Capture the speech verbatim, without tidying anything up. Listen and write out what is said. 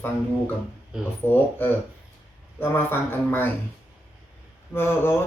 ฟังดูกับ อืม กับโฟกเออ เรามาฟังอันใหม่ เราเรา